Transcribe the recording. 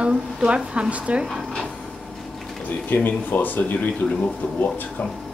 Dwarf hamster. They came in for surgery to remove the wart. Come.